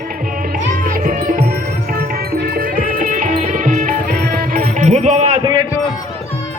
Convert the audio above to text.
ভূত বাবা, তুমি একটু।